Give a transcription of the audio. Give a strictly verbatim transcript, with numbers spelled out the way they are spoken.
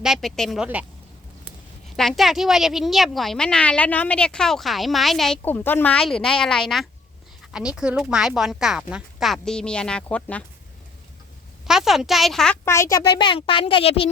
ได้ไปเต็มรถแหละ หลังจากที่ว่ายายพินเงียบหงอยมานานแล้วเนาะไม่ได้เข้าขายไม้ในกลุ่มต้นไม้หรือในอะไรนะ อันนี้คือลูกไม้บอนกาบนะกาบดีมีอนาคตนะ ถ้าสนใจทักไปจะไปแบ่งปันกับยายพิน